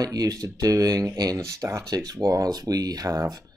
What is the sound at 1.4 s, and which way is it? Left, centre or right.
Speech, right.